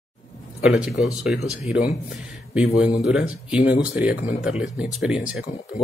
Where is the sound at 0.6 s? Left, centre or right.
Centre.